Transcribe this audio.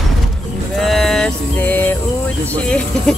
Birthday Uci.